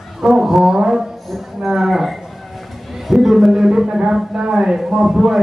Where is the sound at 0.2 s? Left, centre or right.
Centre.